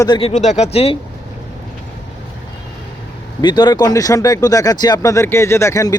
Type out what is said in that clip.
আপনাদেরকে একটু দেখাচ্ছি, ভিতরের কন্ডিশনটা একটু দেখাচ্ছি আপনাদেরকে। এই যে দেখেন।